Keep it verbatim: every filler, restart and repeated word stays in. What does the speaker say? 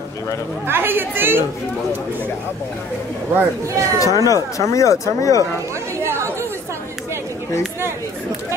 Be right over here. I hear you, T. All right. Turn up. Turn me up. Turn me up. One thing you gonna do is turn his back and get him snapped.